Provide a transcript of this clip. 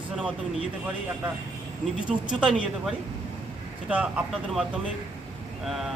মাধ্যমে নিয়ে যেতে পারি, একটা নির্দিষ্ট উচ্চতায় নিয়ে যেতে পারি, সেটা আপনাদের মাধ্যমে।